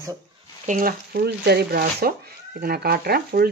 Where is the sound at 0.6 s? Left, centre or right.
Right.